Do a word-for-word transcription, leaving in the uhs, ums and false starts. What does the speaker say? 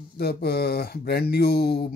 The uh, brand new.